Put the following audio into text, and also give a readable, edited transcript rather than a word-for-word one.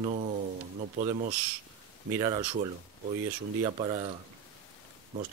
No podemos mirar al suelo. Hoy es un día para mostrar.